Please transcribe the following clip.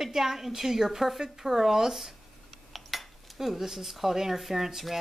It down into your Perfect Pearls. Ooh, this is called Interference Red.